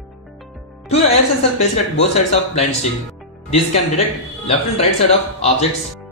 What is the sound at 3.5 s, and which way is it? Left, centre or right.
Speech, left.